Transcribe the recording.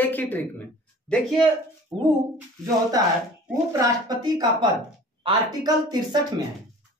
एक ही ट्रिक में। देखिए वो जो होता है उपराष्ट्रपति का पद आर्टिकल 63 में है।